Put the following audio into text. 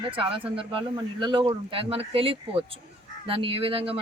చాలా సందర్భాల్లో మన ఇళ్లలో కూడా ఉంటాయి, అది మనకు తెలియకపోవచ్చు. దాన్ని ఏ విధంగా.